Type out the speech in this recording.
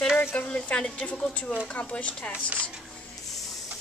Confederate government found it difficult to accomplish tasks.